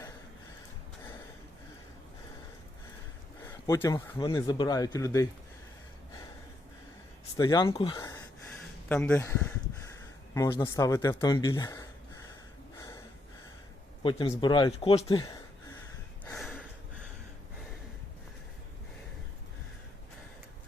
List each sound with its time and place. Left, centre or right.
3.4 s speech: centre
7.3 s speech: centre
8.9 s speech: centre
10.3 s speech: centre
12.7 s snort: centre
14.0 s speech: centre
16.3 s a sound: centre